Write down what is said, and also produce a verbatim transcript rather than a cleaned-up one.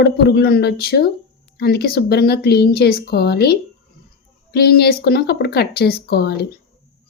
పురుగులు ఉండొచ్చు, అందుకే శుభ్రంగా క్లీన్ చేసుకోవాలి. క్లీన్ చేసుకున్నాక అప్పుడు కట్ చేసుకోవాలి.